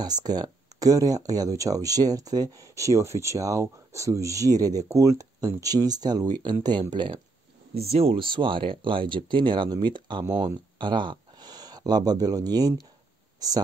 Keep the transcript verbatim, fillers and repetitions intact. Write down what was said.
Căruia îi aduceau jertfe și îi oficiau slujire de cult în cinstea lui în temple. Zeul soare la egipteni era numit Amon-Ra, la babilonieni.